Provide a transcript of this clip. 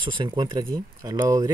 Se encuentra aquí, al lado derecho.